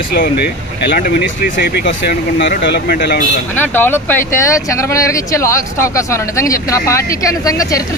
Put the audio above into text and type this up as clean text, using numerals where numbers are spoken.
లో ఉంది. ఎలాంటి మినిస్ట్రీస్ ఏపీకి వస్తాయి అనుకుంటున్నారు? డెవలప్మెంట్ ఎలా ఉంటుంది? అన్న, డెవలప్ అయితే చంద్రబాబు నాయుడు ఇచ్చే లాస్ట్ అవకాశం అన్న. నిజంగా చెప్తున్నా, పార్టీకే నిజంగా చరిత్ర.